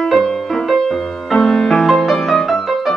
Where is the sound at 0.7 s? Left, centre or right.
Centre.